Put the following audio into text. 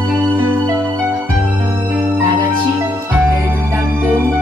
다 같이 어깨를 좀 담고.